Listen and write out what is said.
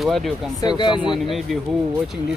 What you can tell So guys, someone maybe who watching this.